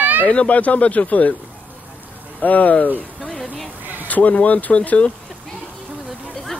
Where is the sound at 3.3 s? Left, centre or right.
Centre.